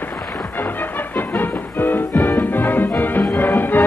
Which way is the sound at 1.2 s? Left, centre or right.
Left.